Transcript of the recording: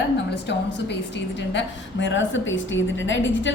നമ്മൾ stones paste ചെയ്തിട്ടുണ്ട്, mirrors paste ചെയ്തിട്ടുണ്ട്, ഡിജിറ്റൽ.